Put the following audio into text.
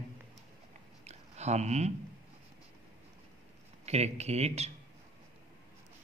हम क्रिकेट।